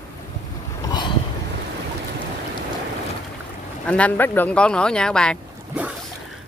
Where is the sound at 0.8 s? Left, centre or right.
Centre.